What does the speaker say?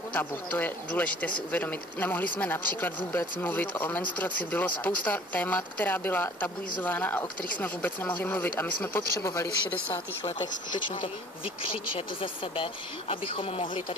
Tabu, to je důležité si uvědomit. Nemohli jsme například vůbec mluvit o menstruaci, bylo spousta témat, která byla tabuizována a o kterých jsme vůbec nemohli mluvit. A my jsme potřebovali v 60. letech skutečně to vykřičet ze sebe, abychom mohli tady